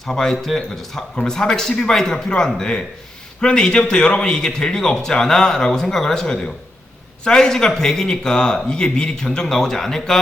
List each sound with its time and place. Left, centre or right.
0.0 s a man's voice: centre